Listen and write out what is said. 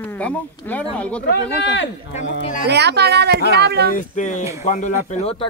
¿Estamos? ¿Claro? ¿Alguna otra pregunta? ¿Le ha pagado el diablo? Cuando la pelota